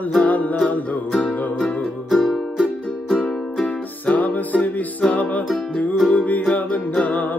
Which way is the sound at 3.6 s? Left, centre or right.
Left.